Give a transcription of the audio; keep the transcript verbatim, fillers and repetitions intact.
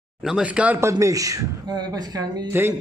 नमस्कार पद्मेश. नमस्कार मी. Thank.